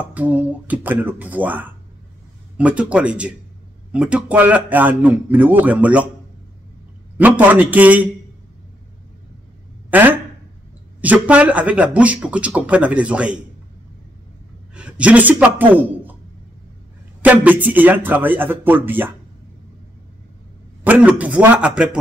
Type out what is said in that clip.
Pour qu'ils prennent le pouvoir. Me te college, me te kol anu, me ne wore melo. Me porniki. Hein? Je parle avec la bouche pour que tu comprennes avec les oreilles. Je ne suis pas pour qu'un Béti ayant travaillé avec Paul Biya prenne le pouvoir après Paul.